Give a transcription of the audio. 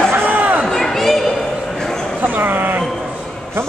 Come on! Come on!